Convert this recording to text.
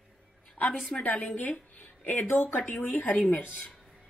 अब इसमें डालेंगे 2 कटी हुई हरी मिर्च।